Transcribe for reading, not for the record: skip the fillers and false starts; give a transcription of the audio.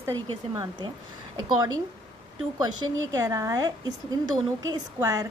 तरीके से मानते हैं। According to question ये कह रहा है इन दोनों के स्क्वायर।